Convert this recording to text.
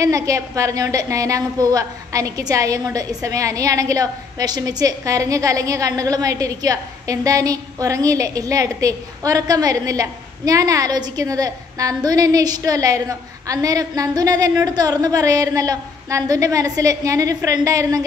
എന്നൊക്കെ പറഞ്ഞുകൊണ്ട് നയന അങ്ങ് പോവുക. അനിക്ക് ചായയും കൊണ്ട്. ഈ സമയം അനിയാണെങ്കിലോ വിഷമിച്ച് കരഞ്ഞ് കലങ്ങിയ കണ്ണുകളുമായിട്ടിരിക്കുക. എന്താ അനി, ഉറങ്ങിയില്ലേ? ഇല്ല അടുത്തേ, ഉറക്കം വരുന്നില്ല. ഞാൻ ആലോചിക്കുന്നത് നന്ദുവിന് എന്നെ ഇഷ്ടമല്ലായിരുന്നു. അന്നേരം നന്ദുവിനത് എന്നോട് തുറന്നു പറയായിരുന്നല്ലോ. നന്ദുവിന്റെ മനസ്സിൽ ഞാനൊരു ഫ്രണ്ടായിരുന്നെങ്കിൽ.